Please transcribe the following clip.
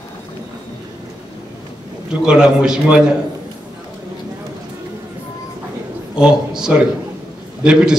Tuko na Mheshimiwa, oh, sorry, Deputy.